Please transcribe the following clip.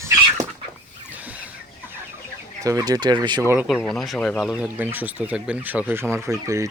তো ভিডিওটি আর বেশি বড় করবো না। সবাই ভালো থাকবেন, সুস্থ থাকবেন। শখের খামার ফরিদপুর।